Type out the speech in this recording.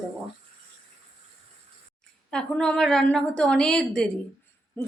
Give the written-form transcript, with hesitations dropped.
দেবো। এখনও আমার রান্না হতে অনেক দেরি।